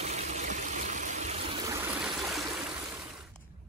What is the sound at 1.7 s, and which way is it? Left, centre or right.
Stream, centre.